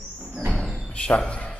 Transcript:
Shut.